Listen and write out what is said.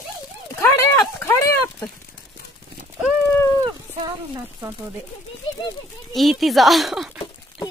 खड़े हाथ, खड़े हाथ। सारू नाचा तो दे। इति जा।